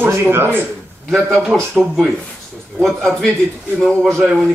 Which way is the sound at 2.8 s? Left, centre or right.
Centre.